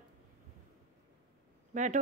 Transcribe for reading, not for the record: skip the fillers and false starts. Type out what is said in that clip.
बैठो।